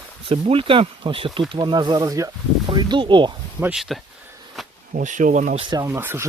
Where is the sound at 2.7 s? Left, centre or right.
Right.